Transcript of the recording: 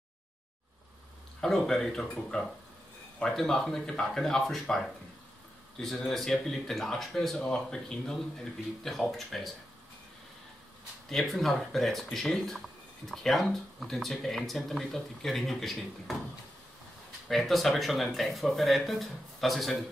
Hallo bei Retro Cooker. Heute machen wir gebackene Apfelspalten. Das ist eine sehr beliebte Nachspeise, aber auch bei Kindern eine beliebte Hauptspeise. Die Äpfel habe ich bereits geschält, entkernt und in ca. 1 cm dicke Ringe geschnitten. Weiters habe ich schon einen Teig vorbereitet. Das ist ein